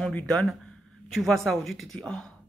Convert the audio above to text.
On lui donne. Tu vois ça aujourd'hui, tu te dis, oh.